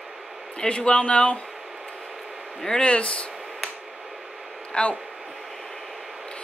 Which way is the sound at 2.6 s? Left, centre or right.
Centre.